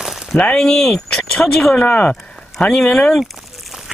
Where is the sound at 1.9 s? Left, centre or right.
Left.